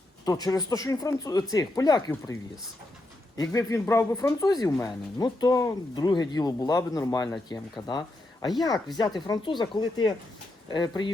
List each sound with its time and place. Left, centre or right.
0.3 s speech: centre
3.3 s speech: centre